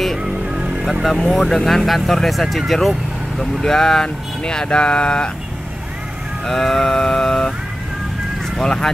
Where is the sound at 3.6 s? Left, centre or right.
Centre.